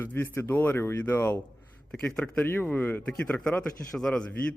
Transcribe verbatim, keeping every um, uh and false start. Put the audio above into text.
двісті доларів ідеал. Таких тракторів, е, такі трактора, точніше, зараз від.